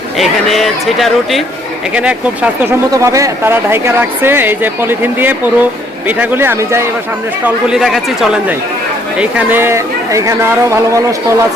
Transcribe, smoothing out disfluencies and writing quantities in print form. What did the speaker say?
এখানে ছিটা রুটি, এখানে খুব স্বাস্থ্যসম্মতভাবে তারা ঢাইকা রাখছে এই যে পলিথিন দিয়ে পুরো পিঠাগুলি। আমি যাই এবার সামনে স্টলগুলি দেখাচ্ছি, চলেন যাই। এইখানে আরো ভালো ভালো স্টল আছে।